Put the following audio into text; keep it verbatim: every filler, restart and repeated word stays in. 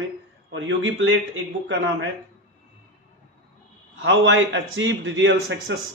और योगी प्लेट एक बुक का नाम है। How I achieved real success.